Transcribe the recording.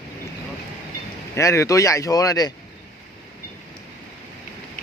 เนี่ยถือตัวใหญ่โชว์หน่อยดิ